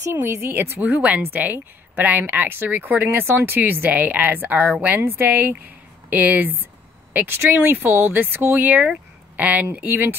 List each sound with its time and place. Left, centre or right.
0.1 s speech: right
8.8 s a sound: centre
9.8 s speech: right